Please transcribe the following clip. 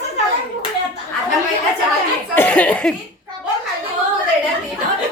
आता पहिला चहाची चव मग हळदी कुंकू देण्यात येईल.